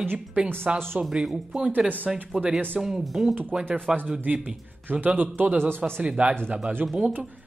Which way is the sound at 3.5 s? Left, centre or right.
Right.